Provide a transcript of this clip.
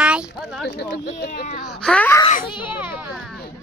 啊？